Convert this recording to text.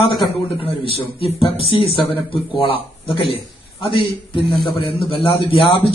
കണ്ടുകൊണ്ടിരിക്കുന്ന ഒരു വിഷയം ഈ Pepsi, seven up, കോള ഇതൊക്കെ അല്ലേ, അത് പിന്നെ എന്താ പറയാ, എന്ന് വല്ലാതെ വ്യാപിച്ചു.